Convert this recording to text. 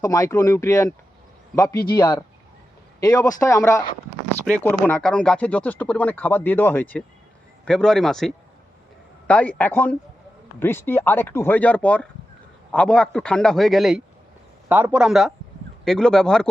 Micronutrient বা PGR এই অবস্থায় আমরা স্প্রে করব না, কারণ গাছে যথেষ্ট পরিমাণে খাবার দিয়ে দেওয়া হয়েছে ফেব্রুয়ারি মাসে। তাই এখন বৃষ্টি আর একটু হয়ে যাওয়ার পর, আবহাওয়া একটু ঠান্ডা হয়ে গেলেই তারপর আমরা এগুলো ব্যবহার।